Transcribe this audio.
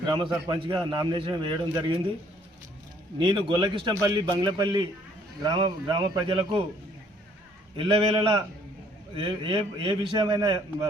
గ్రామ సర్పంచ్గా నామినేషన్ వేయడం జరిగింది. నేను గొల్లకిష్టంపల్లి బంగ్లాపల్లి గ్రామ ప్రజలకు ఎల్లవేళలా ఏ విషయమైనా